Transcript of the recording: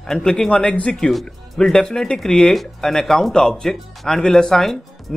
and clicking on execute will definitely create an account object and will assign